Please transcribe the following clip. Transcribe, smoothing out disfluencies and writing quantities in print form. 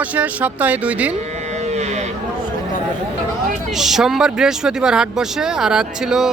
বসে সপ্তাহে 2 দিন, সোমবার বৃহস্পতিবার হাট বসে। আর আজ ছিল